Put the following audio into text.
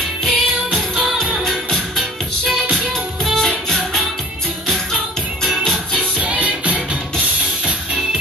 Feel the funk, shake your rump to the funk. Won't you shake it?